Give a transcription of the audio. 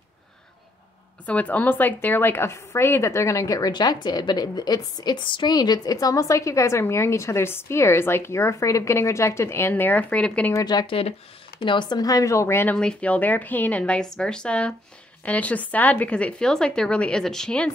So it's almost like they're like afraid that they're going to get rejected, but it's strange. It's almost like you guys are mirroring each other's fears. Like you're afraid of getting rejected and they're afraid of getting rejected. You know, sometimes you'll randomly feel their pain and vice versa. And it's just sad because it feels like there really is a chance.